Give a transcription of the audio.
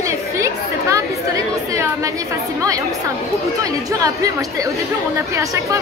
Il est fixe, c'est pas un pistolet qu'on sait manier facilement et en plus c'est un gros bouton, il est dur à appuyer. Moi au début on appuyait à chaque fois.